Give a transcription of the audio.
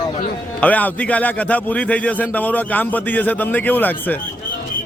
હવે આવતીકાલે આ કથા પૂરી થઈ જશે અને તમારું આ કામ પતી જશે, તમને કેવું લાગશે?